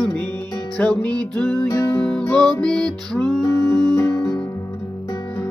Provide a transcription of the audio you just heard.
Me, tell me, do you love me true?